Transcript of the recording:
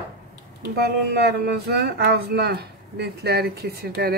Balonlarımızı ağzına lentləri keçirdərək.